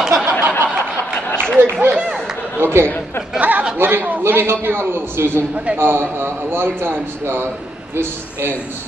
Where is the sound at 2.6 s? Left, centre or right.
Right.